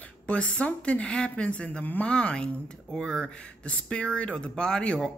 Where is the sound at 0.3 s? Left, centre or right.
Centre.